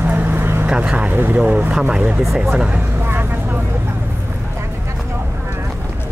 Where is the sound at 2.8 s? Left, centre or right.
Right.